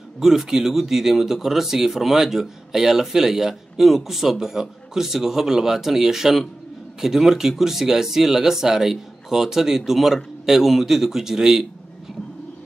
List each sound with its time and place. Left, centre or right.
0.2 s speech: centre